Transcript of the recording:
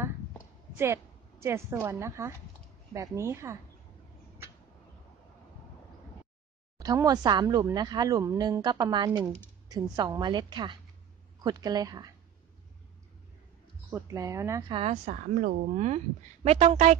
7 ส่วนนะคะ แบบนี้ค่ะ ทั้งหมด 3 หลุมนะคะ หลุมหนึ่งก็ประมาณ 1-2 เมล็ดค่ะ ขุดกันเลยค่ะ ขุดแล้วนะคะ 3 หลุม ไม่ต้องใกล้